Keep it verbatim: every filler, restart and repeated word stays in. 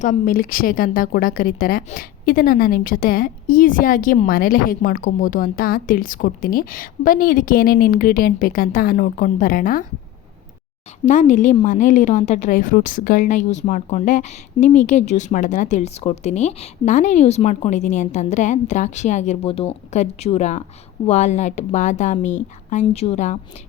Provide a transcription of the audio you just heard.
ಅಥವಾ milk shake ಅಂತ ಕೂಡ ಕರೀತಾರೆ. ಇದನ್ನು ನಾನು ನಿಮ್ಮ ಜೊತೆ ಈಸಿಯಾಗಿ ಮನೇಲೇ ಹೇಗೆ ಮಾಡ್ಕೊಬೋದು ಅಂತ ತಿಳಿಸ್ಕೊಡ್ತೀನಿ. ಬನ್ನಿ, ಇದಕ್ಕೆ ಏನೇನು ಇಂಗ್ರೀಡಿಯೆಂಟ್ ಬೇಕಂತ ನೋಡ್ಕೊಂಡು ಬರೋಣ. ನಾನಿಲ್ಲಿ ಮನೇಲಿರೋವಂಥ ಡ್ರೈ ಫ್ರೂಟ್ಸ್ಗಳನ್ನ ಯೂಸ್ ಮಾಡಿಕೊಂಡೆ ನಿಮಗೆ ಜ್ಯೂಸ್ ಮಾಡೋದನ್ನು ತಿಳಿಸ್ಕೊಡ್ತೀನಿ. ನಾನೇನು ಯೂಸ್ ಮಾಡ್ಕೊಂಡಿದ್ದೀನಿ ಅಂತಂದರೆ ದ್ರಾಕ್ಷಿ ಆಗಿರ್ಬೋದು, ಖರ್ಜೂರ, ವಾಲ್ನಟ್, ಬಾದಾಮಿ, ಅಂಜೂರ.